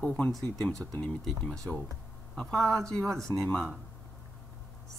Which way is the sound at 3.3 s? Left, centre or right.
Left.